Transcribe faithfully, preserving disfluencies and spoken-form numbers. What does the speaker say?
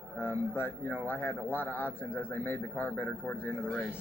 Um, but, you know, I had a lot of options as they made the car better towards the end of the race.